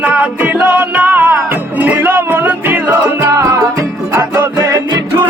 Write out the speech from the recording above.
না দিল না, নিল মন দিল না, এত যে নিঠুর।